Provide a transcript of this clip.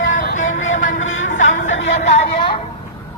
केंद्रीय मंत्री संसदीय कार्य.